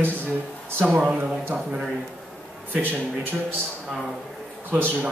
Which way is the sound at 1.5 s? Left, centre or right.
Right.